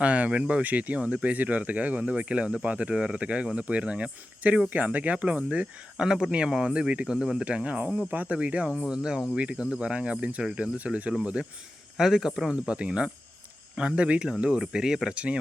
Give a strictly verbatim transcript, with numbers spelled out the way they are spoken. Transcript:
வெண்பா விஷயத்தையும் வந்து பேசிட்டு வரதுக்காக வந்து வக்கீலை வந்து பார்த்துட்டு வர்றதுக்காக வந்து போயிருந்தாங்க. சரி ஓகே, அந்த கேப்பில் வந்து அன்னபூர்ணி அம்மா வந்து வீட்டுக்கு வந்து வந்துட்டாங்க. அவங்க பார்த்த வீடு அவங்க வந்து அவங்க வீட்டுக்கு வந்து வராங்க அப்படின்னு சொல்லிட்டு வந்து சொல்லி சொல்லும்போது அதுக்கப்புறம் வந்து பார்த்திங்கன்னா அந்த வீட்டில் வந்து ஒரு பெரிய பிரச்சனையை.